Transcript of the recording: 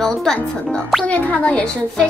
有断层的。侧面看呢也是非